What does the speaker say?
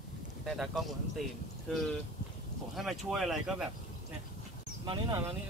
แต่ตากล้องกูทั้งตีนคือ ผมให้มาช่วยอะไรก็แบบเนี่ย มานี่หน่อยมานี่